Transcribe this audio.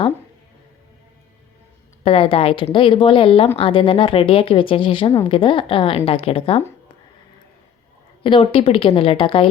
അപ്പോൾ ഇതായിട്ടുണ്ട്. ഇതുപോലെ എല്ലാം ആദ്യം തന്നെ റെഡിയാക്കി വെച്ചതിന് ശേഷം നമുക്കിത് ഉണ്ടാക്കിയെടുക്കാം. ഇത് ഒട്ടിപ്പിടിക്കുന്നില്ല കേട്ടോ. കയ്യിൽ.